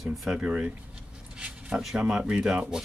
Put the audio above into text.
In February. Actually, I might read out what